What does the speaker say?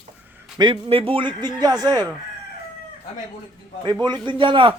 May bulik din dyan, sir. Ah, may bulik din pa. May bulik din dyan, ah.